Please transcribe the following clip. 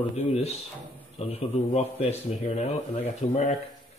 To do this, so I'm just going to do a rough estimate here now, and I got to mark.